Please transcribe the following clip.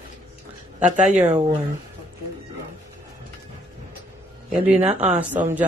That are your own. You're doing an awesome job.